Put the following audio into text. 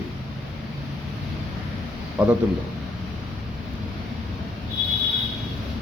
పద్ధతుల్లో.